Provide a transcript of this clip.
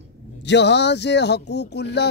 जहाँ से हकूकुल्लाह।